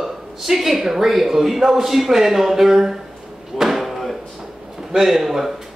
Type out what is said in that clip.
She keep it real. So you know what she planning on doing. What? But anyway.